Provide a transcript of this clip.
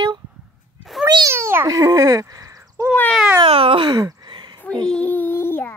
Three. Wow. Three.